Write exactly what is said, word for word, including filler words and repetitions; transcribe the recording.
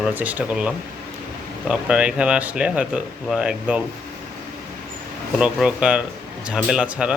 চেষ্টা করলাম। তো আপনারা এখানে আসলে হয়তো বা একদম কোনো প্রকার ঝামেলা ছাড়া।